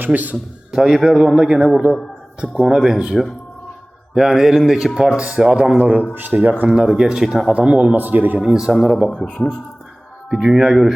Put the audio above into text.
Açmışsın. Tayyip Erdoğan da gene burada tıpkı ona benziyor. Yani elindeki partisi, adamları, işte yakınları, gerçekten adamı olması gereken insanlara bakıyorsunuz. Bir dünya görüşü.